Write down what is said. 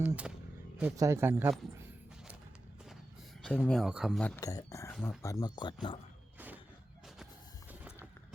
เฮ็ดใส่กันครับ ซึ่งแม่ออกคำวัดก็มาปัดมากวาดเนาะ